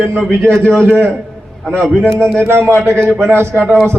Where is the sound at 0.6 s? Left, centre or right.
Left.